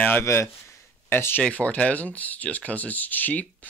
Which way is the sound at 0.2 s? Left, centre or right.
Left.